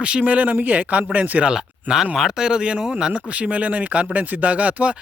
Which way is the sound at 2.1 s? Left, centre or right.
Centre.